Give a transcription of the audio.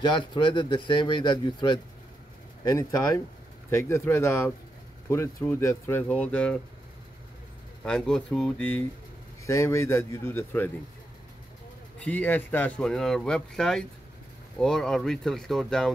Just thread it the same way that you thread anytime. Take the thread out, put it through the thread holder, and go through the same way that you do the threading. TS-1 in our website or our retail store down.